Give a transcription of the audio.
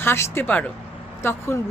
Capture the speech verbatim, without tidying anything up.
হাসতে পারো, তখন।